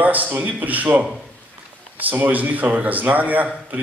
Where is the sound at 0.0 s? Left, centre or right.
Right.